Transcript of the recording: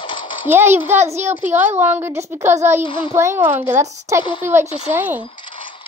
Yeah, you've got 0 PR longer just because you've been playing longer. That's technically what you're saying.